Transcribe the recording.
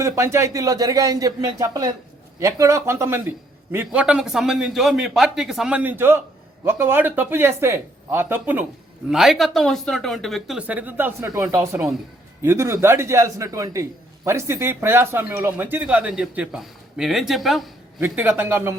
పంచాయతీల్లో జరిగాయని చెప్పి మేము చెప్పలేదు. ఎక్కడో కొంతమంది మీ కూటమికి సంబంధించో మీ పార్టీకి సంబంధించో ఒకవాడు తప్పు చేస్తే ఆ తప్పును నాయకత్వం వహిస్తున్నటువంటి వ్యక్తులు సరిదిద్దాల్సినటువంటి అవసరం ఉంది. ఎదురు దాడి చేయాల్సినటువంటి పరిస్థితి ప్రజాస్వామ్యంలో మంచిది కాదని చెప్పి చెప్పాం. మేమేం చెప్పాం? వ్యక్తిగతంగా మిమ్మల్ని